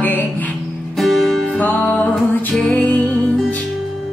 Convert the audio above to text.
For change.